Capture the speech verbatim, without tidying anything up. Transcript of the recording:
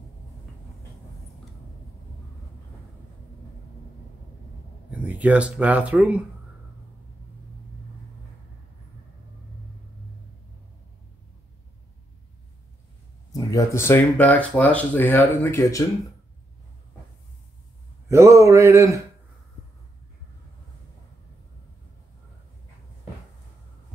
In the guest bathroom, we've got the same backsplash as they had in the kitchen. Hello, Raiden.